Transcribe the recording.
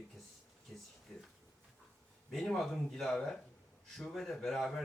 Kesişti. Benim adım Dilaver, şubede beraber.